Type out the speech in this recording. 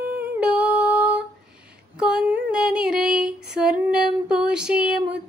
കൊന്ന നിറയെ സ്വർണം പൂശിയ.